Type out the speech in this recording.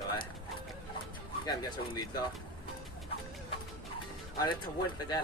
Quedan 10 segunditos. Ahora esta vuelta ya.